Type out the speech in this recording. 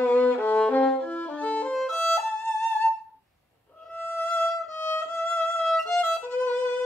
(no speech)